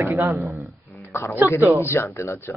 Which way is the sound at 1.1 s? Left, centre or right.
Left.